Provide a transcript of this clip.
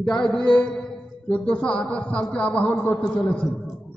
বিদায় দিয়ে 1428 সালকে আবাহন করতে চলেছি।